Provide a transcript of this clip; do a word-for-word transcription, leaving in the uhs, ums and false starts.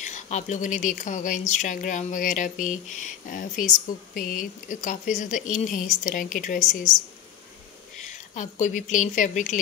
आप लोगों ने देखा होगा इंस्टाग्राम वगैरह पे, फेसबुक पे काफ़ी ज़्यादा इन है इस तरह के ड्रेसेस। आप कोई भी प्लेन फैब्रिक।